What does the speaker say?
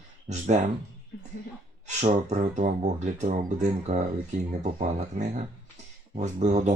Ждем, що приготував Бог для того будинку, в який не попала книга. Ось бо його.